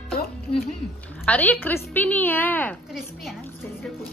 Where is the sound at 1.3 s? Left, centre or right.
Centre.